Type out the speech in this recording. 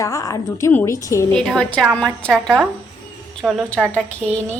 চা আর দুটি মুড়ি খেয়ে নেব। এটা হচ্ছে আমার চাটা, চলো চাটা খেয়ে নিই।